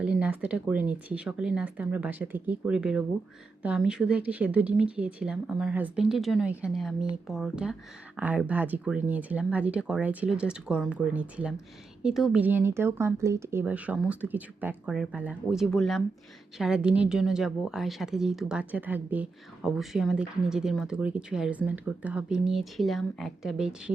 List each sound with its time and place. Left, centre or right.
0.0 s speech: centre